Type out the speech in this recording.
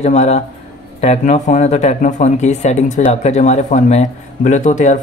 जो हमारा techno phone है तो टेक्नो फ़ोन की सेटिंग्स पे जाकर जो हमारे फ़ोन में ब्लूटूथ।